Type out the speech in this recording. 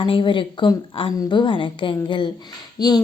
அனைவருக்கும் அன்பு வணக்கங்கள். என்